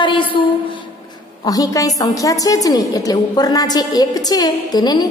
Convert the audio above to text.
ઉતારીશું. અહીં કાંઈ સંખ્યા છે જ નહીં, એટલે ઉપરના જે 1 છે તેને.